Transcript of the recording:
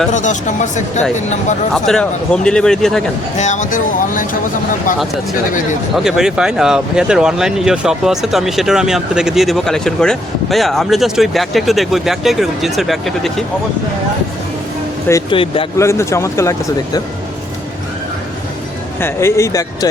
10 নম্বর sector, তাই? 3 নম্বর road. আপনারা home delivery দিয়ে থাকেন? হ্যাঁ, আমাদের অনলাইন শপ আছে, আমরা ডেলিভারি দিয়ে থাকি। ওকে, ভেরি ফাইন। ভাইয়াদের অনলাইন ইয়ে শপও আছে, তো আমি সেটাও আমি আপনাদেরকে দিয়ে দেবো কালেকশন করে। ভাইয়া, আমরা জাস্ট ওই ব্যাগটা একটু দেখবো, ওই ব্যাগটা কীরকম, জিন্সের ব্যাগটা একটু দেখি। অবশ্যই। তো একটু এই ব্যাগগুলো কিন্তু চমৎকার লাগতেছে দেখতে। হ্যাঁ, এই ব্যাগটা।